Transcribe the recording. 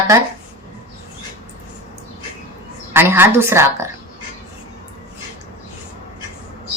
आकार आणि हा दुसरा आकार.